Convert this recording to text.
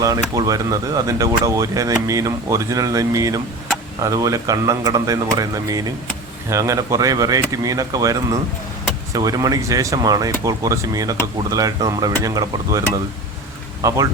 ഇപ്പോൾ വരുന്നത്. അതിന്റെ കൂടെ ഒരേ നെമ്മീനും ഒറിജിനൽ നെമ്മീനും അതുപോലെ കണ്ണങ്കടന്ത എന്ന് പറയുന്ന മീൻ, അങ്ങനെ കുറേ വെറൈറ്റി മീനൊക്കെ വരുന്നു. പക്ഷെ 1 മണിക്ക് ശേഷമാണ് ഇപ്പോൾ കുറച്ച് മീനൊക്കെ കൂടുതലായിട്ട് നമ്മുടെ വിഴിഞ്ഞം കടപ്പുറത്ത് വരുന്നത്. അപ്പോൾ.